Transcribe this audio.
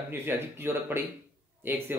से अधिक की जरूरत पड़ी, 1 से।